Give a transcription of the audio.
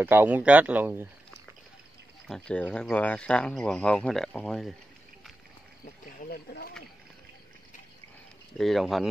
Câu muốn chết luôn. Chiều thấy vừa sáng thấy hoàng hôn thấy đẹp thôi. Đi đồng hành.